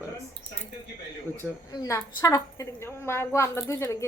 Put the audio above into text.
বুঝছো? না, সরো এদিকে। মা গো, আমরা দুজনে।